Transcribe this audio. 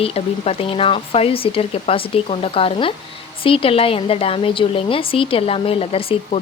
அப்படின்னு பார்த்தீங்கன்னா 5 seater capacity கொண்ட காருங்க. சீட்டெல்லாம் எந்த டேமேஜும் இல்லைங்க. சீட் எல்லாமே லெதர் சீட்.